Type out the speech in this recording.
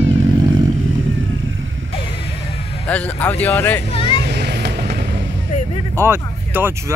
There's an Audi R8. Oh, Dodge.